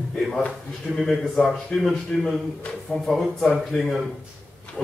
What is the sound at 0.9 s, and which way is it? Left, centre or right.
Speech, centre.